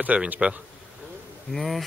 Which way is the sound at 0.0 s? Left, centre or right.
Right.